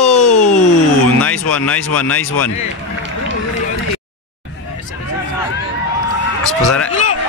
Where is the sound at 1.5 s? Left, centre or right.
Centre.